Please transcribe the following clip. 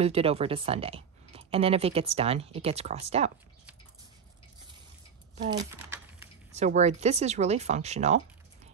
Moved it over to Sunday. And then if it gets done, it gets crossed out. But so where this is really functional.